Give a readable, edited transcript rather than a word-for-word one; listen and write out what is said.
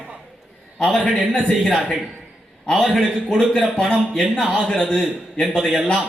அவர்கள் என்ன செய்கிறார்கள், அவர்களுக்கு கொடுக்கிற பணம் என்ன ஆகிறது என்பதையெல்லாம்.